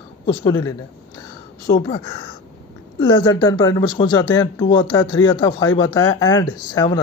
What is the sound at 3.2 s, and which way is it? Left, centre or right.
Speech, centre.